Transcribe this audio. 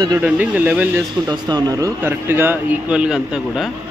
చూడండి, ఇంకా లెవెల్ చేసుకుంటూ వస్తూ ఉన్నారు కరెక్ట్గా ఈక్వల్గా అంతా కూడా.